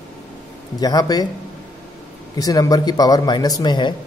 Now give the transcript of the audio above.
यहाँ पे किसी नंबर की पावर माइनस में है।